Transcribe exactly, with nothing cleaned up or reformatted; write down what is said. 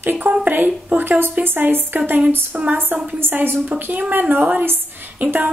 E comprei porque os pincéis que eu tenho de esfumar são pincéis um pouquinho menores, então